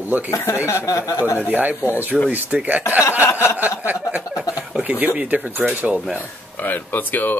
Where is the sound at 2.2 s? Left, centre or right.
Right.